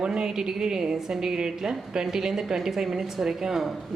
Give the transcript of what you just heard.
180 degree சென்டிகிரேட்டில் 20லேருந்து 25 minutes வரைக்கும்.